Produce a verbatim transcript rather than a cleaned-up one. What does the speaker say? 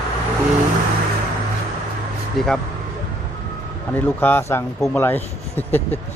ดี ดีครับ อันนี้ลูกค้าสั่งพวงมาลัย